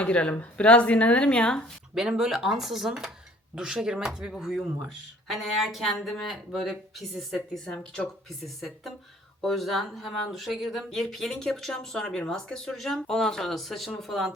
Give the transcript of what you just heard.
Girelim. Biraz dinlenelim ya. Benim böyle ansızın duşa girmek gibi bir huyum var. Hani eğer kendimi böyle pis hissettiysem, ki çok pis hissettim. O yüzden hemen duşa girdim. Bir peeling yapacağım, sonra bir maske süreceğim. Ondan sonra da saçımı falan.